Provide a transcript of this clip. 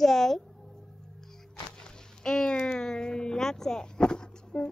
Day. And that's it.